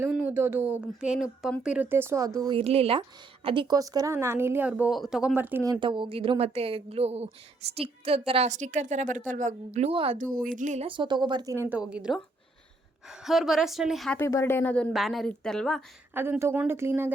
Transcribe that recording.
Balloon ಊದೋದು ಏನು pump ಇರುತ್ತೆ, so ಅದು ಇರಲಿಲ್ಲ. ಅದಕ್ಕೋಸ್ಕರ ನಾನಿಲ್ಲಿ ಅವ್ರು ತೊಗೊಂಬರ್ತೀನಿ ಅಂತ ಹೋಗಿದ್ರು. ಮತ್ತು ಗ್ಲೂ ಸ್ಟಿಕ್ ಥರ, ಸ್ಟಿಕ್ಕರ್ ಥರ ಬರುತ್ತಲ್ವ ಗ್ಲೂ, ಅದು ಇರಲಿಲ್ಲ. ಸೊ ತೊಗೊಬರ್ತೀನಿ ಅಂತ ಹೋಗಿದ್ರು. ಅವ್ರು ಬರೋಷ್ಟರಲ್ಲಿ ಹ್ಯಾಪಿ ಬರ್ಡೇ ಅನ್ನೋದೊಂದು ಬ್ಯಾನರ್ ಇತ್ತಲ್ವ, ಅದನ್ನು ತೊಗೊಂಡು ಕ್ಲೀನಾಗಿ.